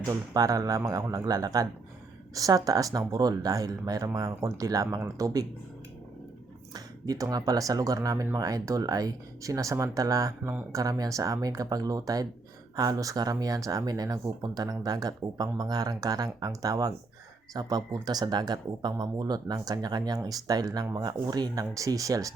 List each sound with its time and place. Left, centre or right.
0.1 s speech: right
6.7 s speech: right